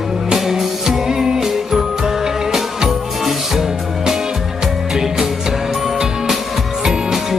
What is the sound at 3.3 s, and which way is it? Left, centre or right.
Music, centre.